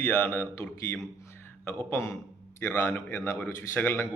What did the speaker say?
ാണ് തുർക്കിയും ഒപ്പം ഇറാനും എന്ന ഒരു വിശകലനം.